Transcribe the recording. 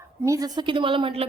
मी जसं की तुम्हाला म्हटलं.